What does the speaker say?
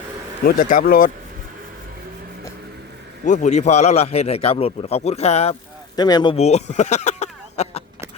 หนูจะกลับรถ อุ้ยผู้ดีพอแล้วล่ะเฮ็ดให้กลับรถพุ่นขอบคุณครับเจ้าแมนบ่บุ